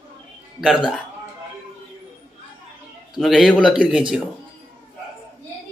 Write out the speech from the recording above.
गर्दा। तुम लोग यही को लकीर खींची हो।